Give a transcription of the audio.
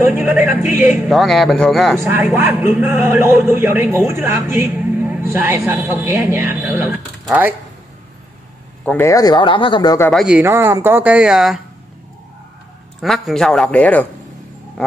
Tự nhiên lên đây làm chi vậy? Đó, nghe bình thường ha. Sai quá, Luân nó lôi tôi vào đây ngủ chứ làm gì. Sai sao không ghé nhà anh ở lầu. Đấy. Còn đĩa thì bảo đảm hết không được rồi, bởi vì nó không có cái mắt sao đọc đĩa được.